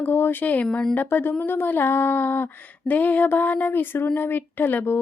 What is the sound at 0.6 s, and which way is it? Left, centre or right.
Speech, left.